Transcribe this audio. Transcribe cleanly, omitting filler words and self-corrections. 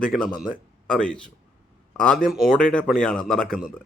ശ്രദ്ധിക്കണമെന്ന് അറിയിച്ചു. ആദ്യം ഓടയുടെ പണിയാണ് നടക്കുന്നത്.